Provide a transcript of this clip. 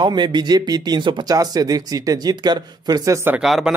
में बीजेपी 350 से अधिक सीटें जीतकर फिर से सरकार बना।